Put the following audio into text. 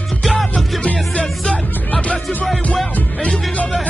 God looked at me and said, son, I bless you very well, and you can go to